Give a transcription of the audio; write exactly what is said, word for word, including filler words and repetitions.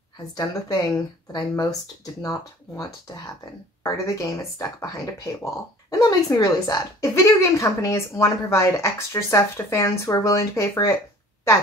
has done the thing that I most did not want to happen. Part of the game is stuck behind a paywall. And that makes me really sad. If video game companies want to provide extra stuff to fans who are willing to pay for it,